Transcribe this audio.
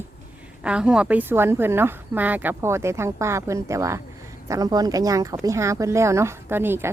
หัวไปสวนเพิ่นเนาะมากับพ่อแต่ทางป้าเพิ่นแต่ว่าสาวลำพรก็ย่างเขาไปหาเพิ่นแล้วเนาะตอนนี้ก็